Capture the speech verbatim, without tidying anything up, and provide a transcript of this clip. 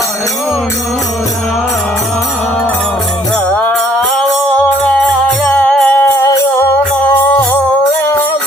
Ram. Ram Narayan.